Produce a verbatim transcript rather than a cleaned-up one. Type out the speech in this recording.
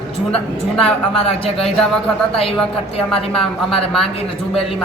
જૂના જૂના અમારા જે ગઈઢા વખત હતા એ વખતથી અમારી માં અમારે માંગીને જુબેલીમાં.